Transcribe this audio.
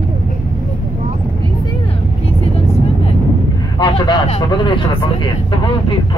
Can you see them? Can you see them swimming? After that, the millimeter of the buggy, the whole people.